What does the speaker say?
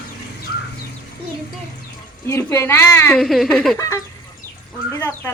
ఇరిపోయినా ఉండి.